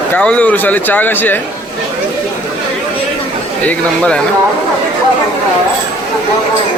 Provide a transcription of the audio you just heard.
काय बोलतो वृषाली, चहा कशी आहे? एक नंबर आहे ना?